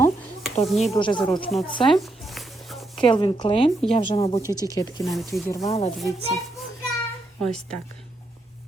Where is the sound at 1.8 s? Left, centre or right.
Centre.